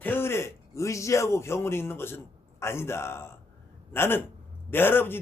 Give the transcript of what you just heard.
태을에 의지하고 경을 읽는 것은 아니다. 나는 내 할아버지.